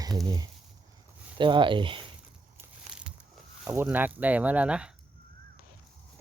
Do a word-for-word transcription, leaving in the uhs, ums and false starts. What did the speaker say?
นี่ แต่ว่าไอ อาวุธหนักได้มาแล้วนะ